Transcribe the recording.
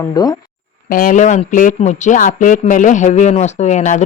ಮೇಲೆ ಒಂದು ಪ್ಲೇಟ್ ಮುಚ್ಚಿ ಆ ಪ್ಲೇಟ್ ಮೇಲೆ ಹೆವಿ ಏನು ವಸ್ತು ಏನಾದರೂ.